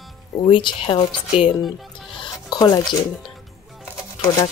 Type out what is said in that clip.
which helps in collagen production.